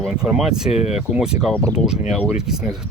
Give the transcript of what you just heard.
Інформації. Кому цікаво продовження у рідкісних.